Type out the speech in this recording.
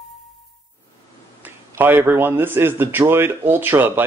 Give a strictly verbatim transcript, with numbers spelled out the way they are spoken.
Hi everyone, this is the Droid Ultra by